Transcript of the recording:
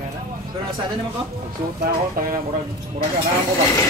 Pero nasana naman ko? Pagsuot na ako, tangina murag ana ako ba?